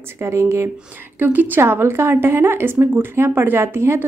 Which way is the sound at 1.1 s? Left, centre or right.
Right.